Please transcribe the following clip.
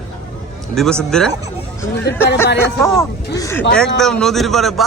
2 বছর ধরে নদীর পাড়ে বাড়ি আছে। একদম নদীর পাড়ে।